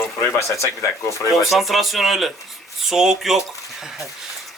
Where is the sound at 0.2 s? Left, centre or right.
Left.